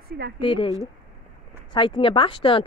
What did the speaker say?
Tirei. Isso aí tinha bastante.